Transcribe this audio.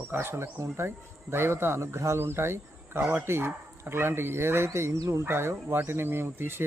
అవకాశాలు ఎక్కువ ఉంటాయి, దైవత అనుగ్రహాలు ఉంటాయి. కాబట్టి అట్లాంటి ఏదైతే ఇండ్లు ఉంటాయో వాటిని మేము తీసే.